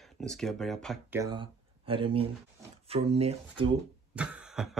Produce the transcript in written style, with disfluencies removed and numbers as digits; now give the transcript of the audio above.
Nu ska jag börja packa. Här är min från Netto.